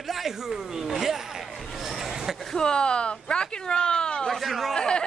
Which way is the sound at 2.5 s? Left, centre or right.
Centre.